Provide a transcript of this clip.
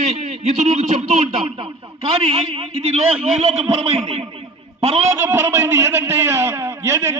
ఇతరులకు చెప్తూ ఉంటాం. కానీ ఇది ఈ లోకపరమైంది. పరలోకపరమైంది ఏదంటే?